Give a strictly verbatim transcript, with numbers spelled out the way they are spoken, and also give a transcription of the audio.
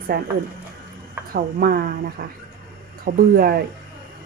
สานอื่น เขามานะคะ เขาเบื่อ